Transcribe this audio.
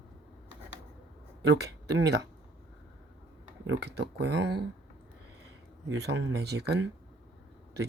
이렇게 뜹니다. 이렇게 떴고요. 유성 매직은 뜨지.